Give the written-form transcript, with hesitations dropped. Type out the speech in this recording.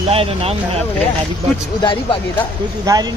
नाम खराब। कुछ उधारी मांगे ना। कुछ उधारी।